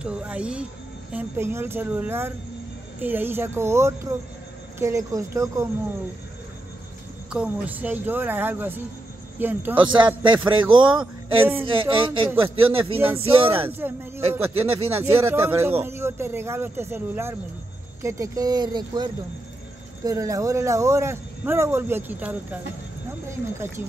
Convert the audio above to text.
Ahí empeñó el celular y de ahí sacó otro que le costó como $6, algo así. Y entonces, o sea, te fregó en cuestiones financieras. En cuestiones financieras te fregó. Me dijo, te regalo este celular, me dijo, que te quede de recuerdo. Pero las horas, no lo volví a quitar otra vez. No, hombre, me encachimó.